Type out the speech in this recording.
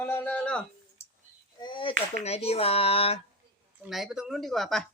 เร็วเร็วเร็ว เอ๊ะจับตรงไหนดีวะ ตรงไหนไปตรงนู้นดีกว่าไป